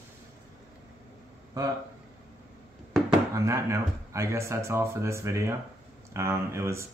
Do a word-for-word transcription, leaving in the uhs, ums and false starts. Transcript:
But on that note, I guess that's all for this video. Um, it was